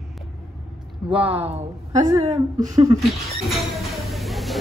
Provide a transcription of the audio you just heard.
Vau, hazırım.